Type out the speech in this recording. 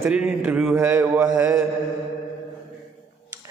बेहतरीन इंटरव्यू है वह है।